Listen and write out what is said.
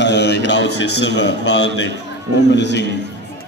Igralci SV Waldegg Obersing.